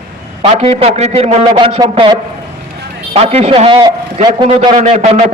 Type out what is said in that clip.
পাখি প্রকৃতির মূল্যবান সম্পদ। পাখি সহ যে কোনো ধরনের বন্য।